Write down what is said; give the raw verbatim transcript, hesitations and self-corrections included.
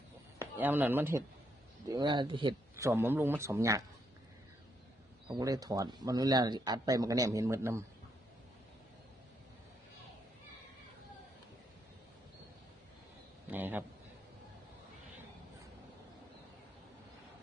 ยามนั้นมันเห็ด เวลาเห็ดสอมบำรุงมันสอมยาก ผมก็เลยถอดมันเวลาอัดไปมันก็แนมเห็นหมดน้ำ นี่ครับ